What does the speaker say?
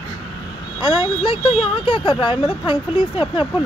And I was like तो यहाँ क्या कर रहा है, मतलब थैंकफुली इसने अपने आप को।